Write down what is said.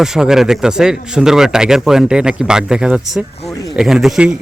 সহকারে দেখতেছে সুন্দরবনের টাইগার পয়েন্টে নাকি বাঘ দেখা যাচ্ছে। এখানে দেখি।